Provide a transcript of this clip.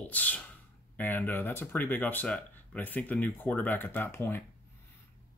And that's a pretty big upset. But I think the new quarterback at that point.